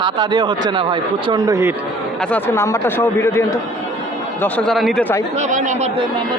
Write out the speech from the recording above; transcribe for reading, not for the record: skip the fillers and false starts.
ছাতা দিয়ে হচ্ছে না ভাই, প্রচণ্ড হিট। আচ্ছা, আজকে নাম্বারটা সহ ভিডিও দিয়েন তো, দর্শক যারা নিতে চাই। না ভাই, নাম্বার।